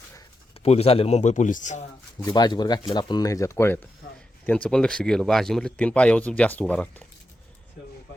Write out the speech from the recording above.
Police आलेले, Mumbai police, जे बाजीवर घातलेलं आपण ह्याच्यात कोळ्यात, त्यांचं पण लक्ष गेलं. बाजी म्हटलं तीन पायावर जास्त उभा राहतो.